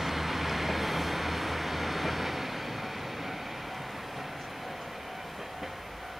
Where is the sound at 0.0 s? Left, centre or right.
Centre.